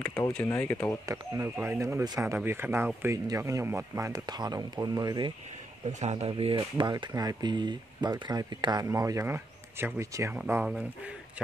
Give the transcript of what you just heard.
កតោចំណីកតោទឹកនៅកន្លែងហ្នឹងដោយសារតែវាក្តៅពេកអញ្ចឹងខ្ញុំអត់បានទៅថតបងប្អូនមើលទេដោយសារតែវាបើកថ្ងៃពីកើតមកអញ្ចឹងណាចឹងវាជះមកដល់ហ្នឹង។